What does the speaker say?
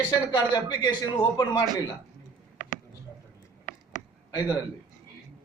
Ration card application open ಮಾಡಲಿಲ್ಲ ಇದರಲ್ಲಿ.